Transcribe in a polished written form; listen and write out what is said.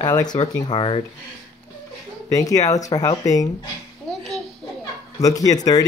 Alex working hard. Thank you, Alex, for helping. Look at here. Look here, it's dirty.